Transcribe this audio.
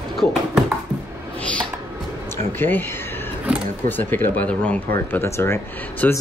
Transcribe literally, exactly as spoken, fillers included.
Cool. Okay. And of course I pick it up by the wrong part, but that's all right. So this